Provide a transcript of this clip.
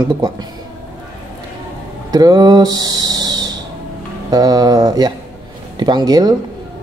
Ngantuk, Pak. Terus ya dipanggil.